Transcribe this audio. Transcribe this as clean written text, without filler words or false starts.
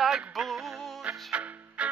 Like blúď.